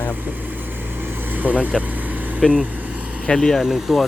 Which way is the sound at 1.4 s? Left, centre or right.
Right.